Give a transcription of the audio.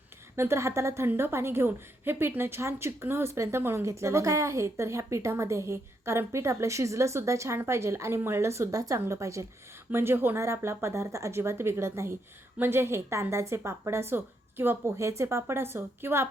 नंतर हाताला थंड पाणी घेऊन हे पीठ ना छान चिकणं होईपर्यंत मळून घेतलेलं काय आहे तर ह्या पिठामध्ये आहे, कारण पीठ आपलं शिजलंसुद्धा छान पाहिजे आणि मळलंसुद्धा चांगलं पाहिजे, म्हणजे होणारा आपला पदार्थ अजिबात बिघडत नाही. म्हणजे हे तांदळाचे पापड असो किंवा पोह्याचे पापड असो किंवा.